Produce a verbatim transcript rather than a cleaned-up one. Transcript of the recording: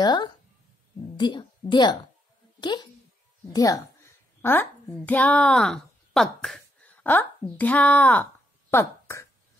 ध्य, के ध्य, अध्यापक, अध्यापक।